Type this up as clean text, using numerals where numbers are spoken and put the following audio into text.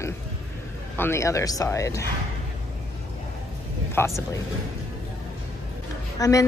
On the other side, possibly. I'm in